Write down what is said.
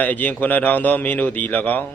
အကြိမ် 7000 သောမင်းတို့သည်၎င်း၊